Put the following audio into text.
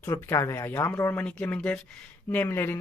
Tropikal veya yağmur ormanı iklimindir. Nemlerini